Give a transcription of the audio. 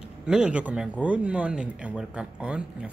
Ladies and gentlemen, good morning and welcome on.